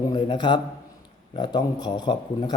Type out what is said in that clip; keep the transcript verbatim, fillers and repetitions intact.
เลยนะครับ และต้องขอขอบคุณนะครับ